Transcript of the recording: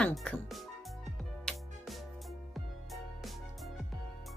만큼.